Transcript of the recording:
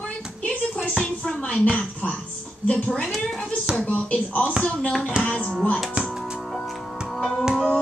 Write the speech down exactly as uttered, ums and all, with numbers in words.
Here's a question from my math class. The perimeter of a circle is also known as what?